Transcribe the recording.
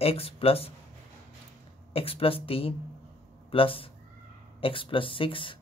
X plus x plus 3 plus x plus 6।